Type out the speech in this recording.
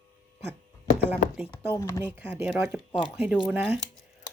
ผักกะหล่ำปลีต้มนี่ค่ะ เดี๋ยวเราจะปอกให้ดูนะ